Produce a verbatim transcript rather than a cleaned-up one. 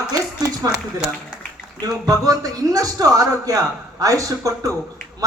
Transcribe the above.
ಹಾಗೆ ಸ್ಪೀಚ್ ಮಾಡ್ತಿದ್ದೀರಾ. ನೀವು ಭಗವಂತ ಇನ್ನಷ್ಟು ಆರೋಗ್ಯ, ಆಯುಷ್ಯ ಕೊಟ್ಟು.